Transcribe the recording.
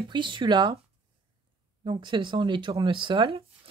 J'ai pris celui-là. Donc, ce sont les tournesols.